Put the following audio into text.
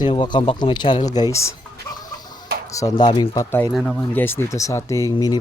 Welcome back to my channel, guys. So ang daming patay na naman, guys, dito sa ating mini.